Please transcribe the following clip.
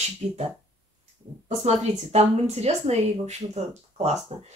Общепита. Посмотрите, там интересно и, в общем-то, классно.